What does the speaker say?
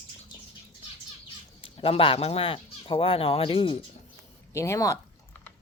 ลำบากมากๆ เพราะว่าน้องอะดื้อ กินให้หมด